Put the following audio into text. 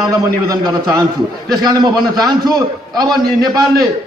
म निवेदन गर्न चाहन्छु। त्यस कारणले म भन्न चाहन्छु, अब नेपालले।